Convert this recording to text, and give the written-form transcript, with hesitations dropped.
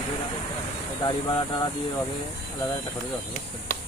গাড়ি ভাড়া টাড়া দিয়ে আগে আলাদা একটা খরচ আছে, বুঝছেন?